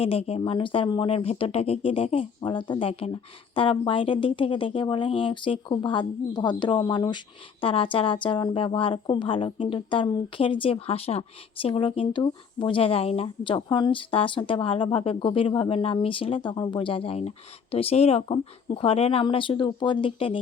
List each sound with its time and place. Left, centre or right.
0.0 s a woman's voice: left